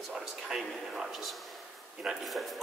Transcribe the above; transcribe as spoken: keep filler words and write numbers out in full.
I just came in and I just, you know, if it